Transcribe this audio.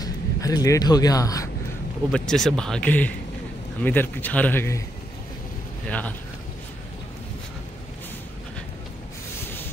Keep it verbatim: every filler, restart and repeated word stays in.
अरे लेट हो गया, वो बच्चे से भागे, हम इधर पीछा रह गए यार।